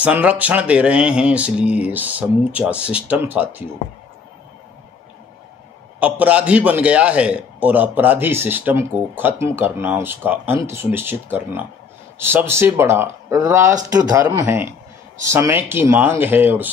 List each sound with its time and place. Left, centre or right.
0.0 s speech: centre
5.9 s a man's voice: centre